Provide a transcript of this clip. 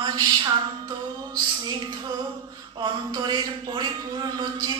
শান্ত স্নিগ্ধ অন্তরের পরিপূর্ণ।